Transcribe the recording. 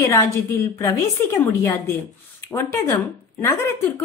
ராஜ்யத்தில் பிரவேசிக்க முடியாது. ஒட்டகம் நகரத்திற்குள்